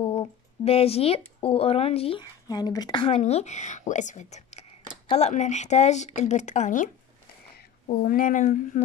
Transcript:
وبيجي وأورنجي يعني برتقاني وأسود. هلا بدنا نحتاج البرتقاني وبنعمل.